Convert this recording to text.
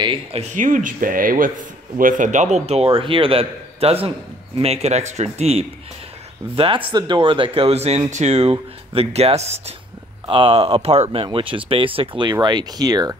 A huge bay with a double door here that doesn't make it extra deep. That's the door that goes into the guest apartment, which is basically right here.